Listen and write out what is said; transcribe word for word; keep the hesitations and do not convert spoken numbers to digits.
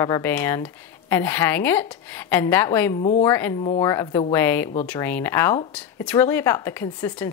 Rubber band and hang it, and that way more and more of the whey will drain out. It's really about the consistency.